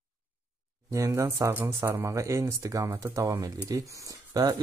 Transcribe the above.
Yenidən sarğını sarmağa eyni istiqamətdə davam edirik və.